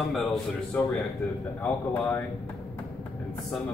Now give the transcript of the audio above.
Some metals that are so reactive that alkali and some